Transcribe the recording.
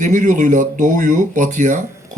Demiryoluyla doğuyu batıya,